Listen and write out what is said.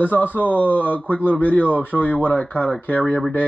There's also a quick little video of show you what I kind of carry every day.